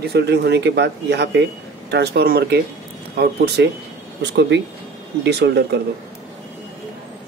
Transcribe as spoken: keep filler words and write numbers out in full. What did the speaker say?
Desoldering होने के बाद यहाँ पे ट्रांसफार्मर के आउटपुट से उसको भी डिसोल्डर कर दो।